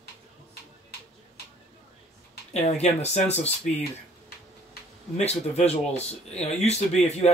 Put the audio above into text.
And again, the sense of speed mixed with the visuals. You know, it used to be if you had